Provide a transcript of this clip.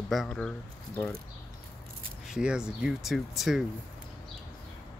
About her, but she has a YouTube too.